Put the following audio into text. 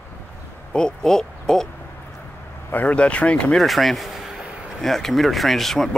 Oh, oh, oh. I heard that train, commuter train. Yeah, commuter train just went by.